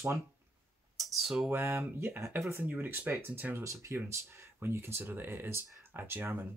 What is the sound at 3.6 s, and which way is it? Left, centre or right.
Speech, right.